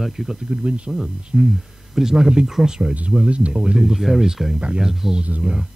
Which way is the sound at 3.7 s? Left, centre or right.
Centre.